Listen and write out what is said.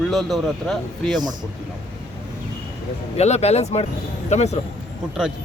ಉಳ್ಳೋಲ್ದವ್ರ ಹತ್ರ ಫ್ರೀಯಾಗಿ ಮಾಡ್ಕೊಡ್ತೀವಿ ನಾವು. ಎಲ್ಲ ಬ್ಯಾಲೆನ್ಸ್ ಮಾಡಿ. ತಮ್ಮ ಹೆಸರು? ಪುಟ್ಟರಾಜ್.